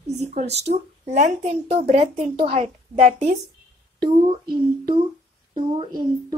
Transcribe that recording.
Is equals to length into breadth into height, that is 2 into 2 into.